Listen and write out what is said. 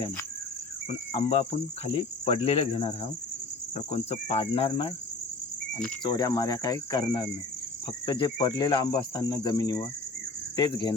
पण आंबा आपण खाली पडलेलं घेणार आहोत, तर कोणचं पाडणार नाही आणि चोऱ्या माऱ्या काही करणार नाही. फक्त जे पडलेलं आंबा असताना जमिनीवर तेच घेणार.